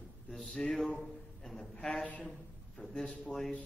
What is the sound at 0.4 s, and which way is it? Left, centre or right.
Speech, centre.